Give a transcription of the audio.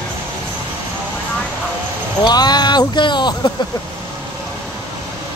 哇！好驚啊！